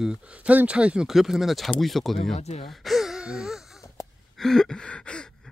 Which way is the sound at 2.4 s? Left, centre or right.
Left.